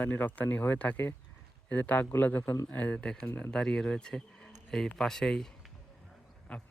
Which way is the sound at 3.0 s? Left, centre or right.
Centre.